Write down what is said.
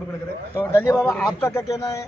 तो डली बाबा, आपका क्या कहना है?